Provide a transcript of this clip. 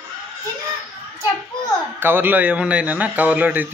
చెప్పు. కవర్లో ఏమున్నాయి నాన్న? కవర్లో.